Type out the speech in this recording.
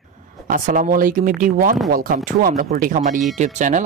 আসসালামু আলাইকুম everyone, welcome to আমরা পোলট্রি খামারি ইউটিউব চ্যানেল।